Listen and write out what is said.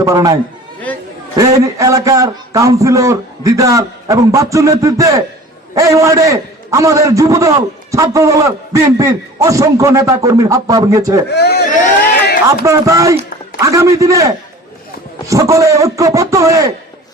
পারে নাই। এই এলাকার কাউন্সিলর দিদার এবং বাচ্চুর নেতৃত্বে এই ওয়ার্ডে আমাদের যুবদল, ছাত্র দলের, বিএনপির অসংখ্য নেতা কর্মীর হাত পা ভেঙেছে। আপনারা তাই আগামী দিনে সকলে ঐক্যবদ্ধ হয়ে।